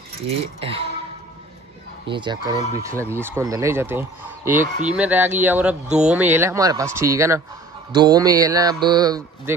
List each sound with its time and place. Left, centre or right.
0.4 s speech: centre
2.0 s speech: centre